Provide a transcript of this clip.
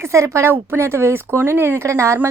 సరిపడా ఉప్పునైతే వేసుకొని నేను ఇక్కడ నార్మల్.